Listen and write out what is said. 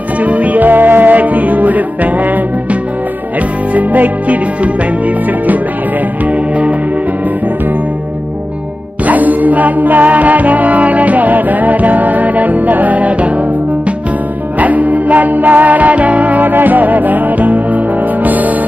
سوياتي ولفان السمكي لسوفان دي سرجور حلال. لا لا لا لا لا لا لا لا لا لا لا لا لا لا لا لا لا.